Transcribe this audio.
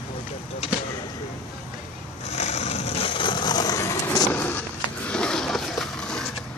More got bust out of the scene.